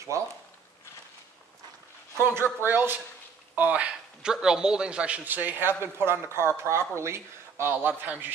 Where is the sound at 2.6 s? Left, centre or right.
Right.